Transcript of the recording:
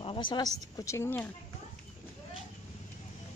Awas, awas kucingnya.